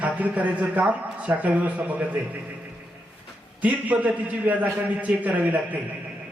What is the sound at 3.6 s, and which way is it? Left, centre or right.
A man's voice, centre.